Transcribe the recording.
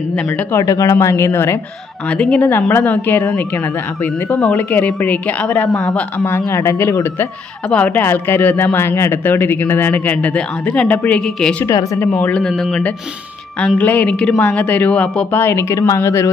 നമ്മളുടെ കോട്ടക്കോണം മാങ്ങയെന്ന് പറയും. അതിങ്ങനെ നമ്മളെ നോക്കിയായിരുന്നു നിൽക്കണത്. അപ്പോൾ ഇന്നിപ്പോൾ മുകളിൽ കയറിയപ്പോഴേക്ക് അവർ ആ മാങ്ങ അടങ്കൽ കൊടുത്ത് അപ്പോൾ അവരുടെ ആൾക്കാർ വന്ന് ആ മാങ്ങ അടത്തോണ്ടിരിക്കുന്നതാണ് കണ്ടത്. അത് കണ്ടപ്പോഴേക്ക് കേശു ടെറസിന്റെ മുകളിൽ നിന്നും കൊണ്ട് അങ്കിളെ എനിക്കൊരു മാങ്ങ തരുമോ, അപ്പോപ്പാ എനിക്കൊരു മാങ്ങ തരുമോ.